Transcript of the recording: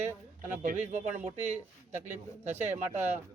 અને ભવિષ્યમાં પણ મોટી તકલીફ થશે. માટે.